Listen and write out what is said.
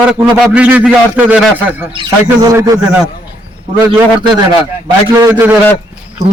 কোনো পাবলিক এদিকে আসতে দেয় না, সাইকেল চালাইতে দেয় না, কোনো ইয়ে করতে দেয় না, বাইক চালাইতে দেয় না।